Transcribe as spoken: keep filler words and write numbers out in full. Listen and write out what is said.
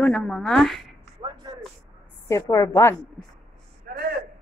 Yun ang mga zipper bag.